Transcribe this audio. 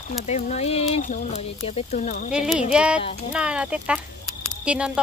Mà bây giờ nói nó chỉ bé tu nó. Đi lì đi nó tiếc cả. Chỉ nó.